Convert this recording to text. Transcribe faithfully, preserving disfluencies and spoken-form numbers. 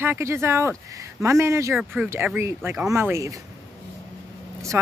Packages out. My manager approved every, like all my leave. So